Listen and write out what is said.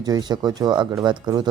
જોઈ શકો છો. આગળ વાત કરું તો.